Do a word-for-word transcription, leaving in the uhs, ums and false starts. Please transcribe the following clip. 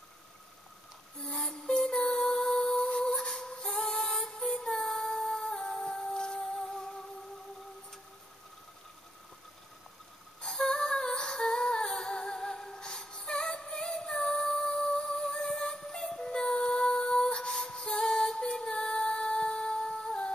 Let me know, let me know. Ah, let me know, let me know, let me know.